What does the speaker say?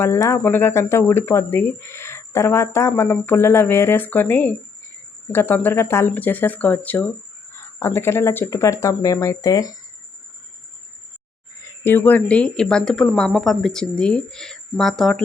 వల్ల మునగాకంతా ఊడిపోద్ది. తర్వాత మనం పుల్లలా వేరేసుకొని ఇంకా తొందరగా తాలింపు చేసేసుకోవచ్చు. అందుకని ఇలా చుట్టు పెడతాం మేమైతే. ఇదిగోండి, ఈ బంతిపూలు మా అమ్మ పంపించింది మా తోటలో.